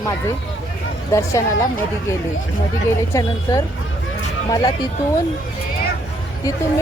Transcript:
माझे दर्शनाला मधी गेले. मधी गेल्याच्या नंतर मला तिथून तिथून मी.